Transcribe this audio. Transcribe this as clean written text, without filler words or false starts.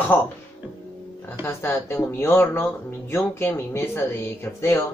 Acá está, tengo mi horno, mi yunque, mi mesa de crafteo.